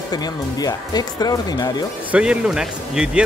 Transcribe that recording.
Teniendo un día extraordinario. Soy el Lunax y hoy día